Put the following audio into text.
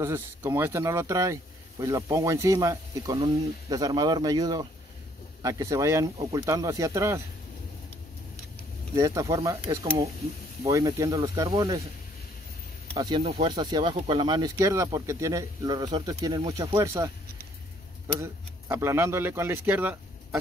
Entonces, como este no lo trae, pues lo pongo encima y con un desarmador me ayudo a que se vayan ocultando hacia atrás. De esta forma es como voy metiendo los carbones, haciendo fuerza hacia abajo con la mano izquierda, porque los resortes tienen mucha fuerza. Entonces, aplanándole con la izquierda.